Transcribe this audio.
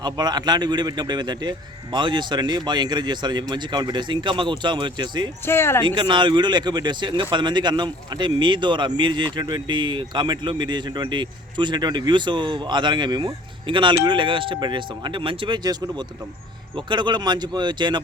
అప్పుడు అట్లాంటి వీడియో పెట్టినప్పుడు ఏమైందంటే బాగా చేస్తారండి, బాగా ఎంకరేజ్ చేస్తారని చెప్పి మంచి కామెంట్ పెట్టేసి ఇంకా మాకు ఉత్సాహం వచ్చేసి ఇంకా 4 వీడియోలు ఎక్కువ పెట్టేసి ఇంకా 10 మందికి అన్నం అంటే మీ ద్వారా మీరు చేసినటువంటి కామెంట్లు, మీరు చేసినటువంటి చూసినటువంటి వ్యూస్ ఆధారంగా మేము ఇంకా 4 వీడియోలు ఎక్స్ట్రా పెట్టేస్తాం. అంటే మంచివే చేసుకుంటూ పోతుంటాం. ఒక్కడ కూడా మంచి చేయనప్పుడు.